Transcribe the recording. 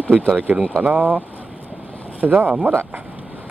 と言ったらいけるんかな。じゃあ、まだ。